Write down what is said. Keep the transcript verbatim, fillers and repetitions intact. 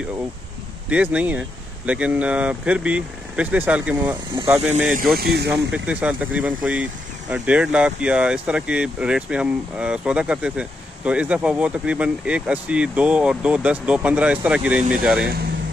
तेज़ नहीं है, लेकिन फिर भी पिछले साल के मुकाबले में जो चीज़ हम पिछले साल तकरीबन कोई डेढ़ लाख या इस तरह के रेट्स में हम सौदा करते थे, तो इस दफ़ा वो तकरीबन एक अस्सी, दो और दो दस, दो पंद्रह इस तरह की रेंज में जा रहे हैं।